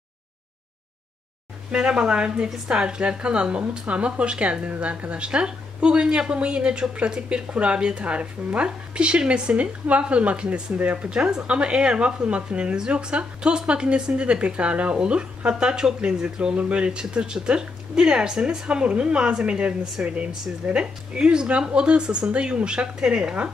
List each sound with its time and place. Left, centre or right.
1.7 s speech: centre